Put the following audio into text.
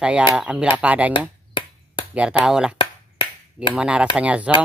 Saya ambil apa adanya biar tahu lah gimana rasanya zong.